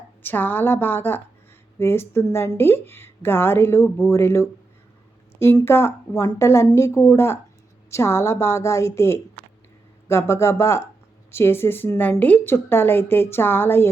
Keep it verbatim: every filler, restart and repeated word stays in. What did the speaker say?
చాలా బాగా వేస్తుందండి. గారెలు, బూరెలు, ఇంకా వంటలన్నీ కూడా చాలా బాగా అయితే గబగబా చేసేసిందండి. చుట్టాలైతే చాలా.